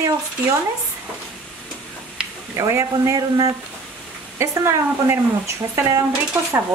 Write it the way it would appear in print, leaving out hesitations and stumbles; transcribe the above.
Ostiones. Le voy a poner una... Esta no le vamos a poner mucho. Esta le da un rico sabor.